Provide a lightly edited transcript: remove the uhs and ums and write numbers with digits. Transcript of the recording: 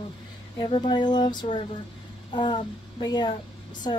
Everybody loves River. But yeah, so.